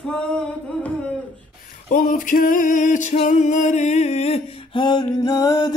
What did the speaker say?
Olub keçənləri hər nə.